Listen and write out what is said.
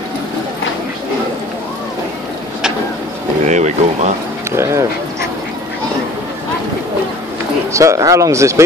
There we go, Matt. Yeah. So how long has this been?